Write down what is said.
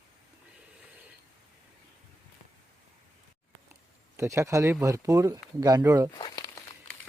त्याच्याखाली भरपूर गांडूळ.